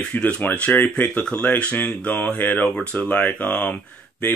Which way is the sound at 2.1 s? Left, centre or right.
Left.